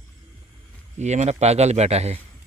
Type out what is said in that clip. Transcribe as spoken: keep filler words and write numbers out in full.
ये मेरा पागल बेटा है।